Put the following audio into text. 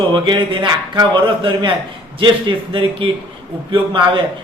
વગેરે તેને આખા વર્ષ દરમિયાન જે સ્ટેશનરી કીટ ઉપયોગમાં આવે.